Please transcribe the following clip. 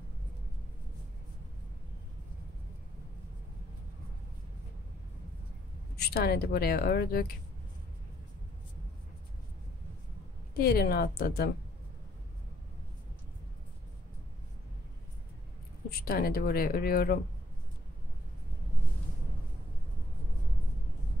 3 tane de buraya ördük. Diğerini atladım. 3 tane de buraya örüyorum.